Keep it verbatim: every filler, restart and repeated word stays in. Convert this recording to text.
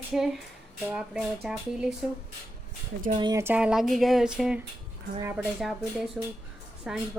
છે તો આપણે હવે ચા પી લઈશું. જો અહીંયા ચા લાગી ગયો છે, હવે આપણે ચા પી લઈશું. સાંજ.